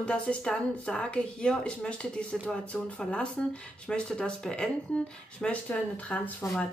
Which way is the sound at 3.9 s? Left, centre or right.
Centre.